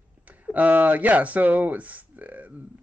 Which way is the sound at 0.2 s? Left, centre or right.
Centre.